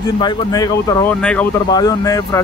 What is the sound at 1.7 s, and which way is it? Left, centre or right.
Speech, centre.